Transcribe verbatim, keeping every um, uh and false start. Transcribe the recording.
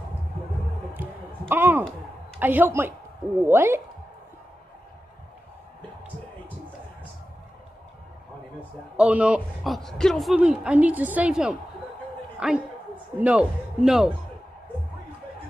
Oh, I helped my... What? Oh no. Oh, get off of me. I need to save him. I... No. No.